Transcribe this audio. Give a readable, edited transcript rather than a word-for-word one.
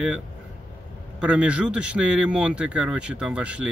Промежуточные ремонты, короче, там вошли.